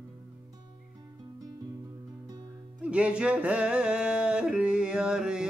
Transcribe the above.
Geceler yar.